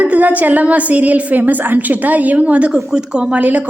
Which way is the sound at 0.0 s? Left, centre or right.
Right.